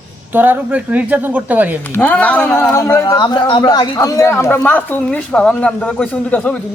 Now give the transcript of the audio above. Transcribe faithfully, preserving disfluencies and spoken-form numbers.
তোরার উপরে একটু নির্যাতন করতে পারি আমি। না না না না, আমরা আমরা- আমরা আগে আমরা আমরা মাসুম নিষ্পাপ, আমরা আমরা কইছি দুটা ছবি তুলি।